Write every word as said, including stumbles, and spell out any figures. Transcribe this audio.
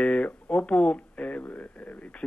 Όπου ε,